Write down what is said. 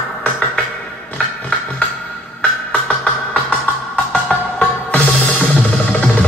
(no speech)